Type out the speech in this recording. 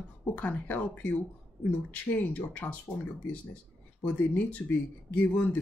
who can help you, change or transform your business. But they need to be given the